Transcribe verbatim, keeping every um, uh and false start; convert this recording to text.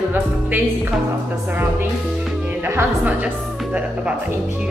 To love the place because of the surroundings, and the house is not just the, about the interior.